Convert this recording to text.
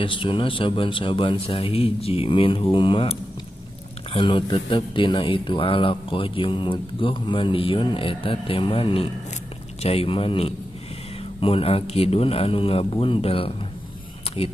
Saestuna saban-saban sahiji minhuma anu tetep tina itu alaqah jeung mudghah maniyun eta teh mani, cai mani munakidun anu ngabundel.